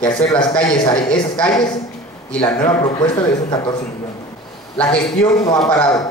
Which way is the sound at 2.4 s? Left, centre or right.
Centre.